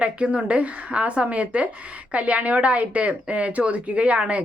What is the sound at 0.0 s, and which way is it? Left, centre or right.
Speech, right.